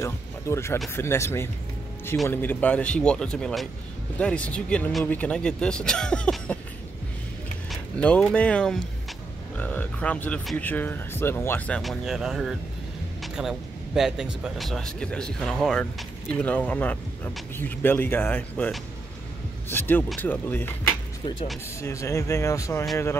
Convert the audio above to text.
My daughter tried to finesse me. She wanted me to buy this. She walked up to me like, "Well, Daddy, since you get in the movie, can I get this?" No, ma'am. Crimes of the Future. I still haven't watched that one yet. I heard kind of bad things about it, so I skipped it. It's kind of hard, even though I'm not a huge belly guy, but it's a steelbook too, I believe. It's great time to see. Is there anything else on here that I